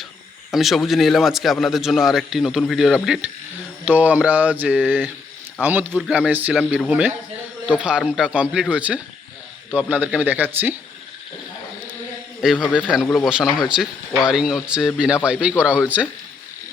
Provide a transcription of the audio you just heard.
আমি সবুজ নিয়ে এলাম আজকে আপনাদের জন্য আর একটি নতুন ভিডিওর আপডেট। তো আমরা যে আহমদপুর গ্রামে এসেছিলাম বীরভূমে, তো ফার্মটা কমপ্লিট হয়েছে। তো আপনাদেরকে আমি দেখাচ্ছি, এইভাবে ফ্যানগুলো বসানো হয়েছে। ওয়ারিং হচ্ছে বিনা পাইপেই করা হয়েছে।